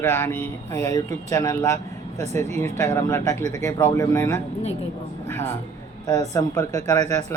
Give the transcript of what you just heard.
आणि या यूट्यूब चॅनलला तसेच इंस्टाग्रामला टाकले तर काही प्रॉब्लेम नाही ना? नाही, काही प्रॉब्लेम. हां, तर संपर्क करायचा असला.